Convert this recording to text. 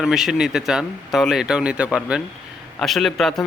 Machine নিতে চান তাহলে এটাও নিতে পারবেন। আসলে প্রাথমিক।